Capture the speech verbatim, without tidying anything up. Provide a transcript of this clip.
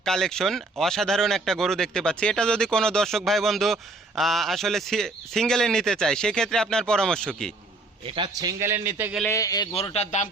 Collection, অসাধারণ একটা গরু দেখতে পাচ্ছি। এটা যদি কোনো দর্শক ভাই বন্ধু আহ, আসলে সিঙ্গেলে নিতে চায়, সেক্ষেত্রে আপনার পরামর্শ কি? এটা সিঙ্গেলে নিতে গেলে এই গরুটার দাম।